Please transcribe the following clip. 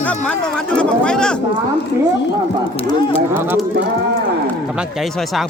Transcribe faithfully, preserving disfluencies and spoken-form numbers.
ครับมันประมาณอยู่กับบังไฟนะ สามสิบผ่านไป เอาครับ กำลังใจซอยสร้าง